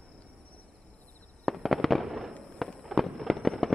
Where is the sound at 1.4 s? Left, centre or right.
Centre.